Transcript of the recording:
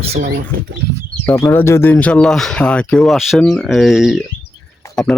আসসালামু আলাইকুম। তো আপনারা যদি ইনশাল্লাহ কেউ আসেন এই আপনারা।